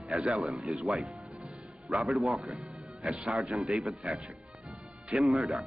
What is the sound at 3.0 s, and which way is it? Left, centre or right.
Speech, centre.